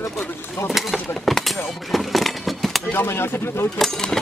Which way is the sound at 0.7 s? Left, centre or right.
Centre.